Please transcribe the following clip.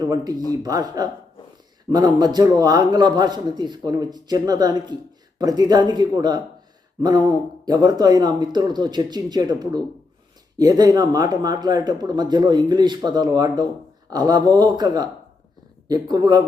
ఈ భాష మనం మధ్యలో ఆంగ్ల భాషను తీసుకొని వచ్చి చిన్నదానికి ప్రతిదానికి కూడా మనం ఎవరితో అయినా మిత్రులతో చర్చించేటప్పుడు ఏదైనా మాట మాట్లాడేటప్పుడు మధ్యలో ఇంగ్లీష్ పదాలు వాడడం అలవోకగా ఎక్కువగా.